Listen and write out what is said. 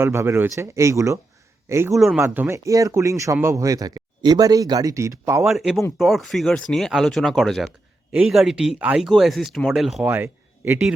ভাবে রয়েছে এইগুলোর মাধ্যমে এয়ার কুলিং সম্ভব হয়ে থাকে। এবার এই গাড়িটির পাওয়ার এবং টর্ক ফিগার্স নিয়ে আলোচনা করা যাক। এই গাড়িটি আইগো অ্যাসিস্ট মডেল হওয়ায় এটির